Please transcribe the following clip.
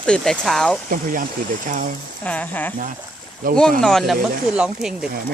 ตื่นแต่เช้า ต้องพยายามตื่นแต่เช้า อ่าฮะ นะเรา ง่วงนอนนะเมื่อคืนร้องเพลงดึก ไม่